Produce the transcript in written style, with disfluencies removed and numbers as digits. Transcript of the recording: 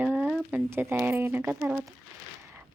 మంచిగా తయారైనాక తర్వాత.